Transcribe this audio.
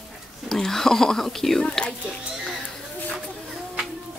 Oh, how cute.